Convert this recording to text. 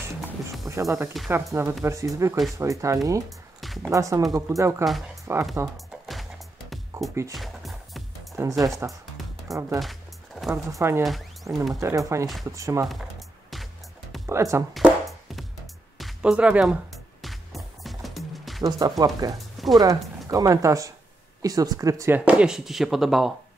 Już posiada takie karty nawet w wersji zwykłej w swojej talii. Dla samego pudełka warto kupić ten zestaw. Naprawdę bardzo fajnie, fajny materiał, fajnie się to trzyma. Polecam. Pozdrawiam. Zostaw łapkę w górę, komentarz i subskrypcję, jeśli Ci się podobało.